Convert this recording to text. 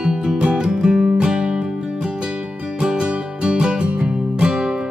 (no speech)